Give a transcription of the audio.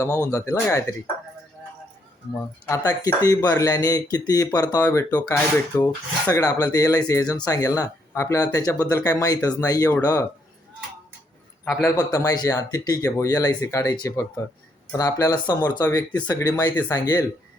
जमा होऊन जातील ना काहीतरी. मग आता किती भरल्याने किती परतावा भेटतो, काय भेटतो, सगळं आपल्याला ते LIC agent सांगेल ना. आपल्याला त्याच्याबद्दल काय माहीतच नाही एवढं. आपल्याला फक्त माहिती आहे, ते ठीक आहे भाऊ, LIC काढायची फक्त. पण आपल्याला समोरचा व्यक्ती सगळी माहिती सांगेल.